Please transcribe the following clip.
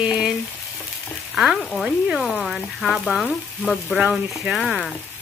Ang onion habang mag-brown siya.